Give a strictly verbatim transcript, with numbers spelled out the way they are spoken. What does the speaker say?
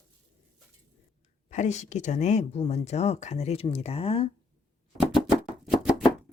파리 식기 전에 무 먼저 간을 해줍니다.